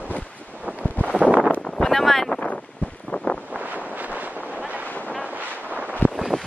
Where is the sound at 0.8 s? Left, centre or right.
Left.